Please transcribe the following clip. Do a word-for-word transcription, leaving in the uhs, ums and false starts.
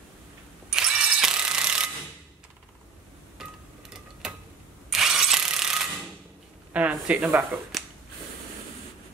And take them back out.